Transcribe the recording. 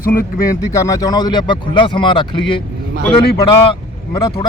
تہانوں اک بینتی کرنا چاہندا، اوہدے لئی آپاں کھلا سماں رکھ لئیے۔ اوہدے لئی بڑا میرا تھوڑا۔